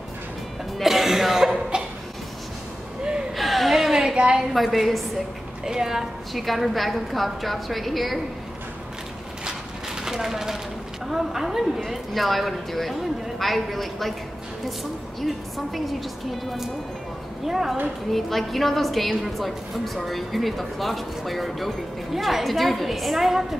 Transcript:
No, no. Wait a minute, guys. My bae is sick. Yeah. She got her bag of cough drops right here. Get on my level. I wouldn't do it. No, I wouldn't do it. I wouldn't do it. I really, like, because some things you just can't do on mobile phone. Yeah, like... You need, like, you know those games where it's like, I'm sorry, you need the Flash Player Adobe thing to do this. And I have to